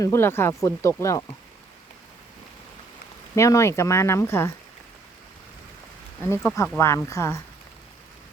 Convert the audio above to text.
พุ่นละค่ะฝนตกแล้ว แมวน้อยก็มาน้ำค่ะ อันนี้ก็ผักหวานค่ะ